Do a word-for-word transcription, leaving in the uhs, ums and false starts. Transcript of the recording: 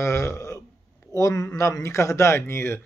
Он нам никогда не